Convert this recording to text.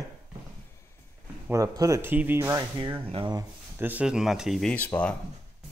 Would I put a TV right here? No, this isn't my TV spot.